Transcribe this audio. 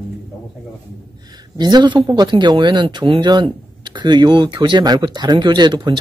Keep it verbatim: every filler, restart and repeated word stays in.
라고 생각을 합니다. 민사소송법 같은 경우에는 종전 그 요 교재 말고 다른 교재도 본.